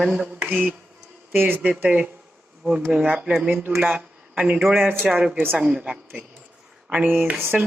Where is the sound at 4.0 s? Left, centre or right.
Right.